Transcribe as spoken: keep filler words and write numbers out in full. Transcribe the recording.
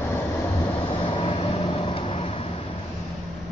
(no speech)